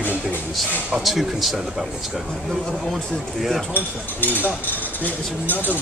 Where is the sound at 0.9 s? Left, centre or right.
Centre.